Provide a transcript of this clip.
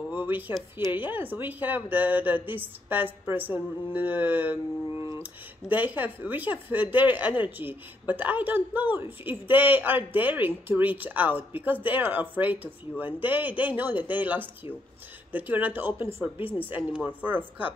We have here, yes, we have this past person, we have their energy, but I don't know if they are daring to reach out because they are afraid of you, and they know that they lost you, that you're not open for business anymore. Four of Cups.